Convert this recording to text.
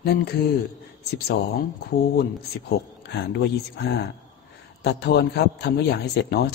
นั่นคือ 12 คูณ 16 หารด้วย 25 ตัดทอนครับทำทุกอย่างให้เสร็จเนาะ